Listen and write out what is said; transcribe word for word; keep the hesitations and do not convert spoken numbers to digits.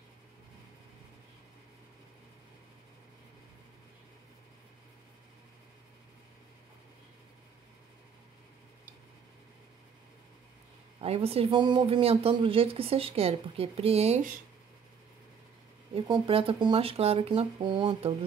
Aí, vocês vão movimentando do jeito que vocês querem, porque preenche e completa com mais claro aqui na ponta, do